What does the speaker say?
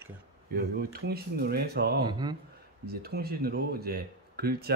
요 통신으로 해서 이제 통신으로 이제 글자.